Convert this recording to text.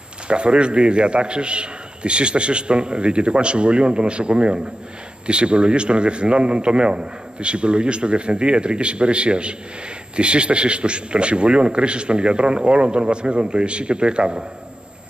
Καθορίζονται οι διατάξεις της σύστασης των διοικητικών συμβουλίων των νοσοκομείων, της επιλογής των διευθυντών των τομέων, της επιλογής του Διευθυντή Ιατρικής Υπηρεσίας, της σύστασης των συμβουλίων κρίσης των γιατρών όλων των βαθμίδων του ΕΣΥ και του ΕΚΑΒ.